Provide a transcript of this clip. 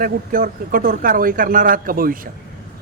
गुटख्यावर कठोर कारवाई करणार आहात का भविष्यात?